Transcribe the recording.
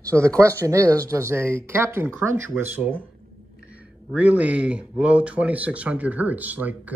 So the question is, does a Captain Crunch whistle really blow 2600 hertz like